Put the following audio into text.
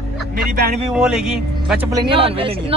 मेरी बहन भी वो लेगी, वेज चप्पल लेनी है, नॉन वेज लेनी है?